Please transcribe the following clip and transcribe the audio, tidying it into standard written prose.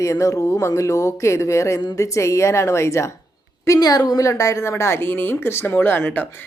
എന്ന് റൂം അങ്ങ് ലോക്ക് ചെയ്ത്. വേറെ എന്ത് ചെയ്യാനാണ് വൈജ? പിന്നെ ആ റൂമിലുണ്ടായിരുന്ന നമ്മുടെ അലീനയും കൃഷ്ണമോളും ആണ് കേട്ടോ.